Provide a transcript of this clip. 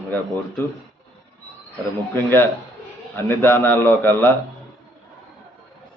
కోరుతూ, మరి ముఖ్యంగా అన్ని దానాల్లో కల్లా.